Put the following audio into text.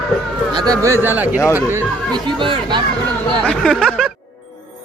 आता बस झाला किती जाऊ दे. खातोय? पिशवी भर, बाप सगळं तुझा.